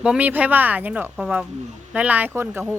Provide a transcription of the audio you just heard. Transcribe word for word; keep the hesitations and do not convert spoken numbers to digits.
บ่มีไผว่าหยังดอกเพราะว่า หลายๆคนก็ฮู้